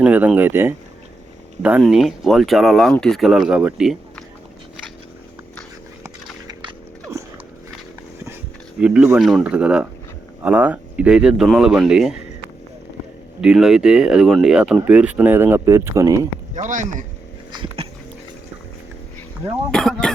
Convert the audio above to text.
విధంగా అయితే దాన్ని వాళ్ళు చాలా లాంగ్ తీసుకెళ్ళాలి కాబట్టి ఎడ్లు బండి ఉంటుంది కదా, అలా ఇదైతే దున్నల బండి. దీనిలో అయితే అదిగోండి అతను పేరుస్తున్న విధంగా పేర్చుకొని.